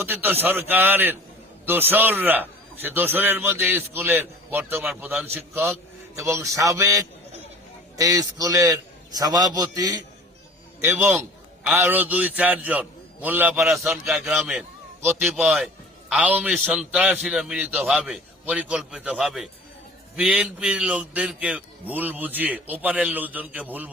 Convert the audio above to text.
পতিত সরকারের দোসররা, সে দোসরের মধ্যে স্কুলের বর্তমান প্রধান শিক্ষক এবং সাবেক এই স্কুলের সভাপতি এবং আরো 2-4 জন মোল্লাপাড়া সনকা গ্রামের কতিপয় আওয়ামী সন্ত্রাসীরা মিলিতভাবে পরিকল্পিতভাবে বিএনপির লোকদেরকে ভুল বুঝিয়ে, ওপারের লোকজনকে ভুল।